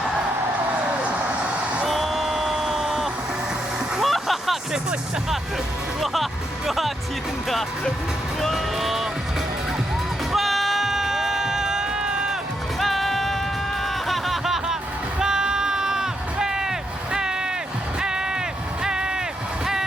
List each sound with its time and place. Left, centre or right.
1.0 s vehicle: right
1.9 s a sound: centre
4.0 s vehicle: centre
6.7 s speech: centre
8.4 s music: centre
10.3 s music: centre
12.8 s music: centre
13.8 s a sound: centre